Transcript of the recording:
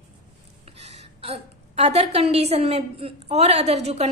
Other condition में और other जो।